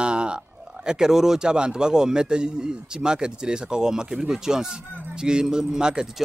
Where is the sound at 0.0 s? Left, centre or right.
Centre.